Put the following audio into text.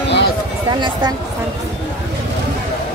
استنى استنى استنى.